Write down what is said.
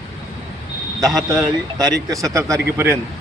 10 तारीख ते 17 तारखेपर्यंत.